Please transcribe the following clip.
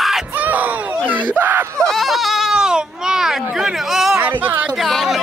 Oh my goodness! Oh my God!